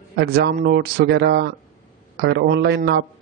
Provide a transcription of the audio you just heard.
Exam notes वगैरह अगर online आप।